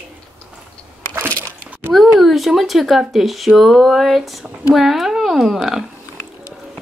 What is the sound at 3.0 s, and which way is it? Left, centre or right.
Speech, centre.